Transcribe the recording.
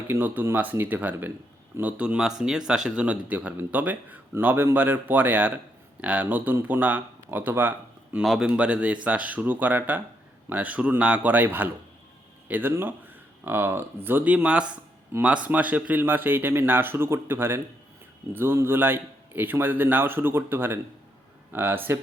কি নতুন মাছ নিতে পারবেন, নতুন মাছ নিয়ে চাষের জন্য দিতে পারবেন। তবে নভেম্বরের পরে আর নতুন পোনা অথবা নভেম্বরে যে চাষ শুরু করাটা মানে শুরু না করাই ভালো। এজন্য যদি মার্চ মাস, এপ্রিল মাস এই টাইমে না শুরু করতে পারেন, জুন জুলাই এই সময় যদি নাও শুরু করতে পারেন,